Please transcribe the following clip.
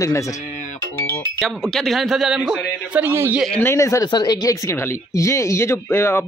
देखना है सर। आपको क्या क्या दिखाने सर जा रहे हैं हमको सर? ये नहीं नहीं सर, एक सेकंड खाली। ये जो आप।